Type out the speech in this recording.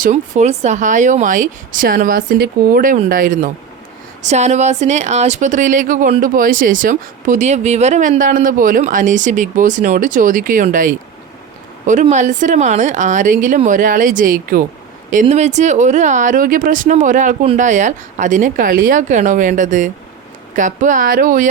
Full സഹായവുമായി ഷാനവാസിന്റെ കൂടെ ഉണ്ടായിരുന്നു. ഷാനവാസിനെ ആശുപത്രിയിലേക്ക് കൊണ്ടുപോയ ശേഷം പുതിയ വിവരം എന്താണെന്ന് പോലും അനീഷ് ബിഗ് ബോസിനോട് ചോദിക്കുകയുണ്ടായി. ഒരു മത്സരമാണ്, ആരെങ്കിലും ഒരാളെ ജയിക്കൂ എന്ന് വെച്ച് ഒരു ആരോഗ്യ പ്രശ്നം ഒരാൾക്കുണ്ടായാൽ അതിനെ കളിയാക്കുകയാണോ വേണ്ടത്? കപ്പ് ആരോ.